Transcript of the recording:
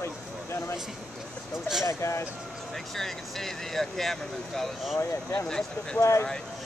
Gentlemen, don't see that, guys. Make sure you can see the cameraman, fellas. Oh yeah, gentlemen, look this way. All right.